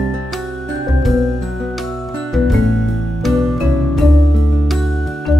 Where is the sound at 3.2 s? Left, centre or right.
Centre.